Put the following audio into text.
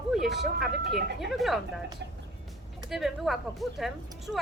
Się, aby pięknie wyglądać. Gdybym była kogutem, czuła.